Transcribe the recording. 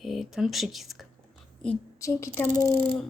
ten przycisk. I dzięki temu.